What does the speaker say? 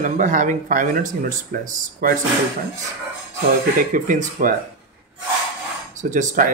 Number having 5 units, units place. Quite simple, friends. So if you take 15 square, so just